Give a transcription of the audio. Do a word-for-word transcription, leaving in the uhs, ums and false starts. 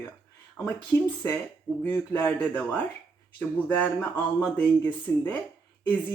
Ama kimse, bu büyüklerde de var, işte bu verme alma dengesinde eziyet.